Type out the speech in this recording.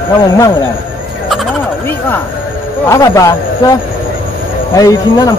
Nang mamang lah. Ah, wik mah. Apa kaba? Tu. Hai, sinan.